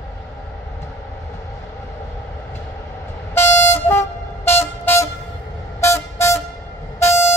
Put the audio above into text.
(no speech)